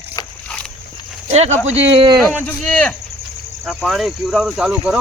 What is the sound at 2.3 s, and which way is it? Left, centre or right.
Speech, centre.